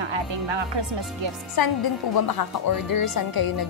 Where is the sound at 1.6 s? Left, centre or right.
Left.